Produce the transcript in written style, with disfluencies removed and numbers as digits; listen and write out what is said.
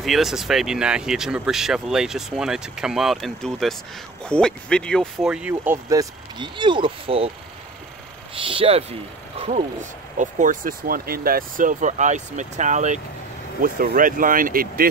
This is Fabian Nahie, Jimmy Britt Chevrolet. Just wanted to come out and do this quick video for you of this beautiful Chevy Cruze. Of course, this one in that silver ice metallic with the red line.